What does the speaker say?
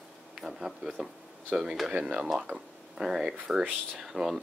I'm happy with them. So let me go ahead and unlock them. Alright, first, well,